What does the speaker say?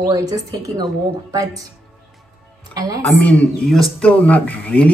Or just taking a walk, but alas. I mean, you're still not really.